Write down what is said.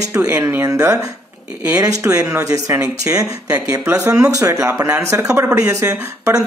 Two N ની અંદર એ raise to N નો જે શ્રેણિક છે ત્યાં કે પ્લસ વન મૂકશો એટલે આપણને આન્સર ખબર પડી જશે. પરંતુ